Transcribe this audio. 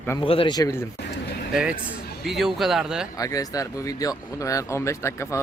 Ben bu kadar içebildim. Evet, video bu kadardı. Arkadaşlar, bu video muhtemelen 15 dakika falan.